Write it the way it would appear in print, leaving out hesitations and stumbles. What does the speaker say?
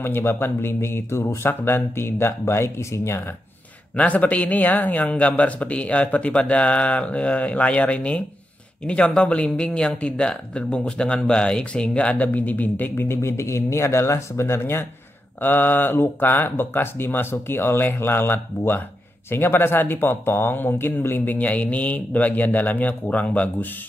Menyebabkan belimbing itu rusak dan tidak baik isinya. Nah, seperti ini ya, yang gambar seperti pada layar ini. Ini contoh belimbing yang tidak terbungkus dengan baik sehingga ada bintik-bintik. Bintik-bintik ini adalah sebenarnya luka bekas dimasuki oleh lalat buah. Sehingga pada saat dipotong mungkin belimbingnya ini bagian dalamnya kurang bagus.